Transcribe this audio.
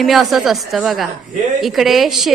नेहमी असंच असतं बघा इकडे.